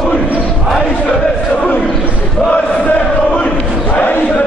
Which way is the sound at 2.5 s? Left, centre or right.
Left.